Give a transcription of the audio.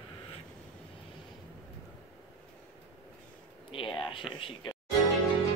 Yeah, here she goes.